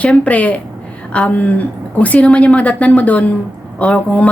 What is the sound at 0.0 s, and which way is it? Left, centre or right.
A woman's voice, centre.